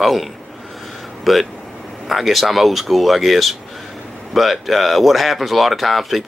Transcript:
Phone. But I guess I'm old school, I guess. But what happens a lot of times, people